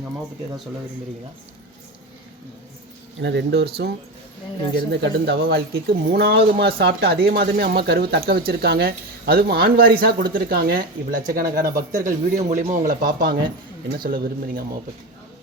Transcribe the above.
அம்மாவை பற்றி ஏதாவது சொல்ல விரும்புறீங்களா? ஏன்னா 2 வருஷம் நீங்கள் இருந்த கடும் தவ வாழ்க்கைக்கு 3வது மாதம் சாப்பிட்டு அதே மாதமே அம்மா கருவு தக்க வச்சிருக்காங்க. அதுவும் ஆண் வாரிசாக கொடுத்துருக்காங்க. இப்போ லட்சக்கணக்கான பக்தர்கள் வீடியோ மூலியமாக உங்களை பார்ப்பாங்க. என்ன சொல்ல விரும்புறீங்க அம்மாவை பற்றி?